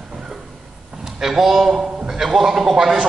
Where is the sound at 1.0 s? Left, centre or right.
Centre.